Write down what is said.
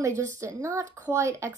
They just did not quite